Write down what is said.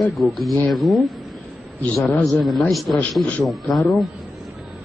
Gniewu i zarazem najstraszliwszą karą.